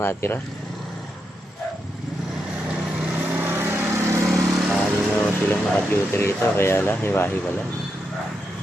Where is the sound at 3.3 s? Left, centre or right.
Right.